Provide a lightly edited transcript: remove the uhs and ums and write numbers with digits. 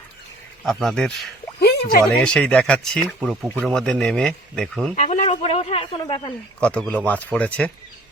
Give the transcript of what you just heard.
আপনাদের জলে এসেই দেখাচ্ছি, পুরো পুকুরের মধ্যে নেমে দেখুন এখন আর ওপরে ওঠার কোনো ব্যাপার নেই, কতগুলো মাছ পড়েছে।